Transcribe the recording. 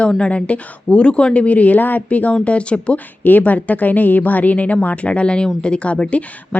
ఉన్నాడంటే ఊరుకోండి మీరు ఎలా హ్యాపీగా ఉంటారు చెప్పు. ఏ భర్తకైనా ఏ భార్యనైనా మాట్లాడాలని ఉంటుంది కాబట్టి.